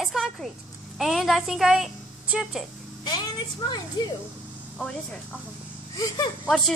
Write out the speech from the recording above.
It's concrete. And I think I chipped it. And it's mine too. Oh, it is yours. Awesome. Watch this.